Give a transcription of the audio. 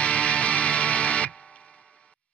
(no speech)